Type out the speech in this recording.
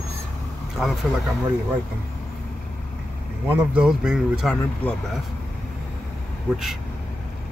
I don't feel like I'm ready to write them. One of those being Retirement Bloodbath, which